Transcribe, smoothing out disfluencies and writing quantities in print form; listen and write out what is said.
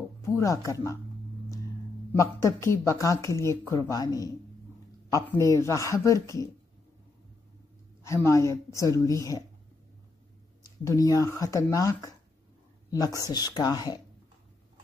पूरा करना, मकतब की बका के लिए कुर्बानी, अपने राहबर की हिमायत ज़रूरी है। दुनिया ख़तरनाक लक्ज़िश का है।